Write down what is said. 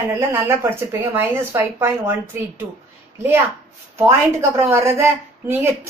ஸ்டாண்டர்ட்ல நல்லா படிச்சிருப்பீங்க. -5.132 இல்லையா? பாயிண்ட்டுக்கு அப்புறம் வர்றதை நீங்க.